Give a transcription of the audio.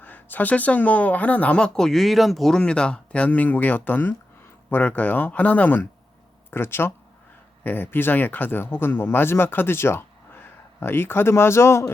사실상 뭐 하나 남았고 유일한 보루입니다. 대한민국의 어떤 뭐랄까요? 하나 남은, 그렇죠? 예, 비장의 카드 혹은 뭐 마지막 카드죠. 이 카드마저.